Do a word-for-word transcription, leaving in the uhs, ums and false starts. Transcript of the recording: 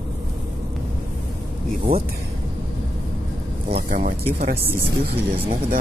И вот локомотив российских железных дорог.